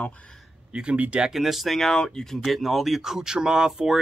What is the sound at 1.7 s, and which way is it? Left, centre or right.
Speech, centre.